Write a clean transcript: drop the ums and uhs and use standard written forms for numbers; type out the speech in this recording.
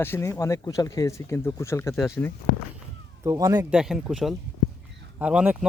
আসিনি, অনেক কুশাল খেয়েছি কিন্তু কুশাল খেতে আসিনি। তো অনেক দেখেন কুশল আর অনেক।